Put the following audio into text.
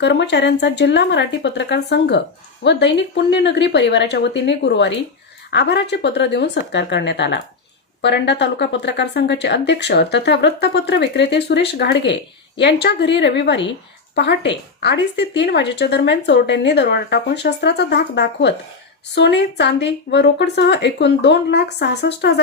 कर्मचाऱ्यांचा जिल्हा मराठी पत्रकार संघ व दैनिक पुण्यनगरी परिवाराच्या वतीने गुरुवारी आभाराचे पत्र देऊन सत्कार करण्यात आला. परंडा तालुका पत्रकार संघाचे अध्यक्ष तथा वृत्तपत्र विक्रेते सुरेश घाडगे यांच्या घरी रविवारी पहाटे 2:30 ते 3 वाजेच्या दरम्यान चोरट्यांनी दरोडा टाकून शस्त्राचा धाक दाखवत सोने, चांदी व रोकडसह एकूण 2,66,000.